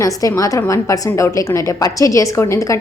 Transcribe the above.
వస్తే మాత్రం 1% డౌట్ లేకుండా అయితే పర్చేజ్ చేసుకోండి. ఎందుకంటే.